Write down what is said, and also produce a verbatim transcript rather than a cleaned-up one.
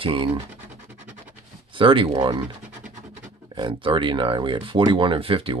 thirty-one, and thirty-nine. We had forty-one and fifty-one.